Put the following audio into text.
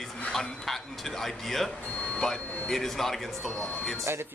Unpatented idea, but it is not against the law. It's And if